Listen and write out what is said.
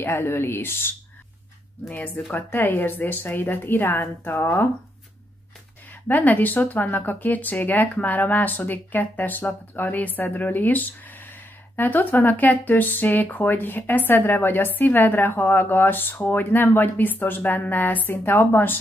Elől is. Nézzük a te érzéseidet iránta. Benned is ott vannak a kétségek, már a második kettes lap a részedről is. Tehát ott van a kettősség, hogy eszedre vagy a szívedre hallgass, hogy nem vagy biztos benne, szinte abban.